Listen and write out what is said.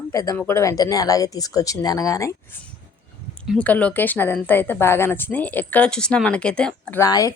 పెద్దమ్మ కూడా వెంటనే అలాగే తీసుకొచ్చింది అనగానే. ఇంకా లొకేషన్ అదంతా అయితే బాగా నచ్చింది. ఎక్కడ చూసినా మనకైతే రాయ.